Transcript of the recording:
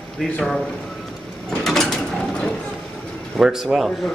These are... Works well.